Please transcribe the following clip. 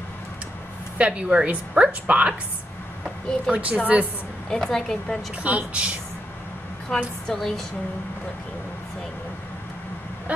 February's Birchbox, which is this. It's like a bunch of peach constellation looking thing.